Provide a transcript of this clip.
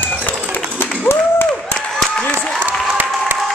Music.